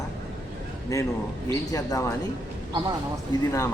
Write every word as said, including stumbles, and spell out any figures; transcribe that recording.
నేను ఏం చేద్దామని అమ్మా నమస్తే. ఇది నా.